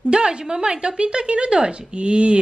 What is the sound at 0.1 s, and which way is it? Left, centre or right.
A woman's voice, right.